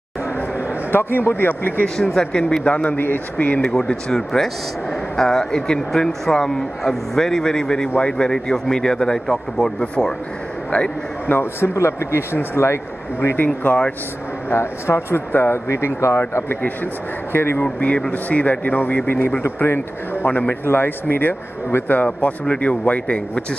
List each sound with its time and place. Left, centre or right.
0.9 s speech: left
2.0 s speech: centre
2.6 s speech: left
3.6 s speech: centre
11.2 s speech: left
11.7 s speech: left
14.5 s speech: left
15.7 s speech: left
16.6 s speech: left
17.7 s speech: left
20.2 s speech: left
20.6 s speech: left
21.9 s speech: left